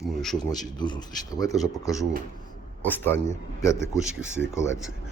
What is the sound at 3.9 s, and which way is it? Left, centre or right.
Speech, centre.